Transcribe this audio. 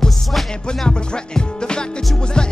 Was sweating, but not regretting the fact that you was letting.